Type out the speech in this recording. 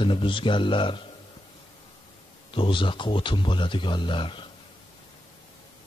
Buzganlar, do'zaxga o'tin bo'ladiganlar.